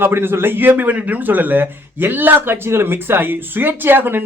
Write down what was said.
அப்படின்னு சொல்ல, யூஎன்பி வென்றுட்டுன்னு சொல்லல. எல்லா கட்சிகளும் மிக்ஸ் ஆகி சுயேட்சையாக நின்று.